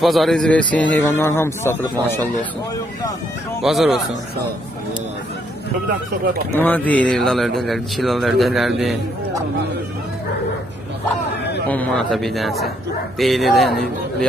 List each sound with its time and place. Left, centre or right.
0.0 s a man's voice: centre
3.6 s speech: centre
6.5 s speech: centre
11.6 s speech: centre